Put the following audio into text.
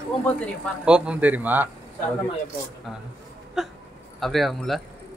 போகும்போது தெரியும் பாருங்க. போகும் தெரியுமா? அப்படியே முல்ல.